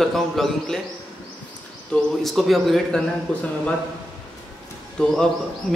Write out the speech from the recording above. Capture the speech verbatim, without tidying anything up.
करता हूँ ब्लॉगिंग के लिए, तो इसको भी अपग्रेड करना है कुछ समय बाद। तो अब।